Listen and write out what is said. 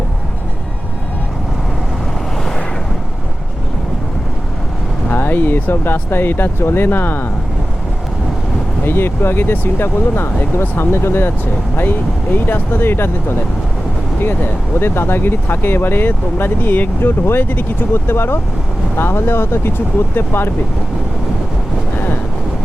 ভাই এসব রাস্তায় এটা চলে না। এই যে একটু আগে যে সিনটা করলো না, একদম সামনে চলে যাচ্ছে ভাই, এই রাস্তাতে এটাতে চলে না, ঠিক আছে? ওদের দাদাগিরি থাকে। এবারে তোমরা যদি একজোট হয়ে যদি কিছু করতে পারো তাহলে হয়তো কিছু করতে পারবে। হ্যাঁ।